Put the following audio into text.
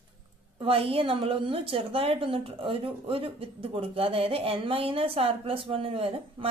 വൈയെ നമ്മളൊന്ന് ചെറുതായിട്ടൊന്ന് ഒരു ഇത് കൊടുക്കുക. അതായത് N minus R plus വണ്ണിന് പകരം.